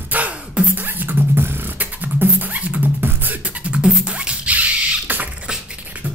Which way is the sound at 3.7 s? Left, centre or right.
Right.